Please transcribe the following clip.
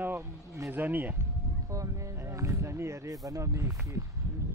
میزانیه. خب، میزانی. میزانی، آره، به نام که.